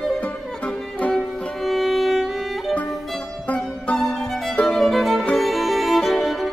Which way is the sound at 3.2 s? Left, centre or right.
Centre.